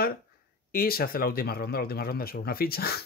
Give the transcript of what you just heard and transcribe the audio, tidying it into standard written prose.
Y se hace la última ronda. La última ronda es solo una ficha.